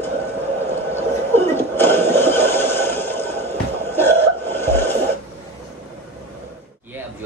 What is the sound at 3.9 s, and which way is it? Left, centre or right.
Laughter, centre.